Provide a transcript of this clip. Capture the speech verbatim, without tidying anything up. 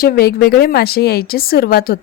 वेगवेगळे मासे यायची सुरुवात होते.